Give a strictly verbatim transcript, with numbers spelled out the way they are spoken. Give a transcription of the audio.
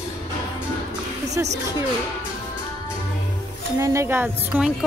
This is cute. And then they got twinkle.